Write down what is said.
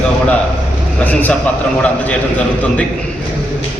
కూడా ప్రశంసా పత్రం కూడా అందజేయడం జరుగుతుంది.